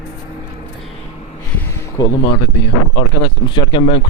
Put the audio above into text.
Kolum ağrıdı ya. Arkadaşlar uçarken ben